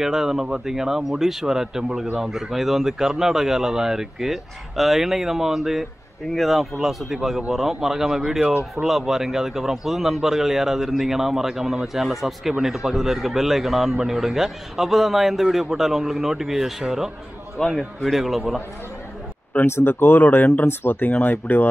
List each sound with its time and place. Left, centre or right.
0.0 s a man's voice: centre
17.6 s a man's voice: centre
19.6 s speech: left